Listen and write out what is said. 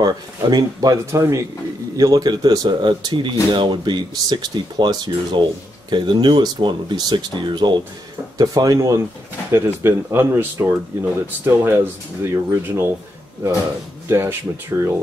I mean, by the time you look at it this, a TD now would be 60 plus years old. Okay, the newest one would be 60 years old. To find one that has been unrestored, you know, that still has the original dash material